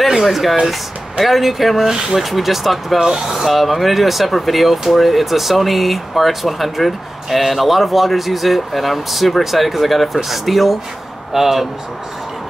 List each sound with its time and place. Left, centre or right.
0.2 s speech: centre
1.9 s speech: centre
2.1 s speech: centre
3.0 s speech: centre